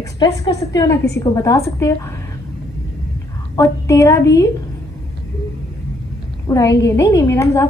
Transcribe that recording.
Express कर सकते हो, ना किसी को बता सकते हो। और तेरा भी उड़ाएंगे। नहीं नहीं, मेरा मजाक।